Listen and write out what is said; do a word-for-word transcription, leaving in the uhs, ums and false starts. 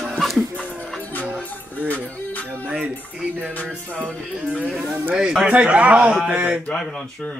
For real. That made it. He done her sold it. That made it. I take the whole thing. Driving on shrooms.